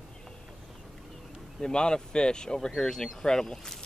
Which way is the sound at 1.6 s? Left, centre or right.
Left.